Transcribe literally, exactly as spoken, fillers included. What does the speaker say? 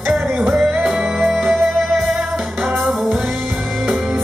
Anywhere I'm away.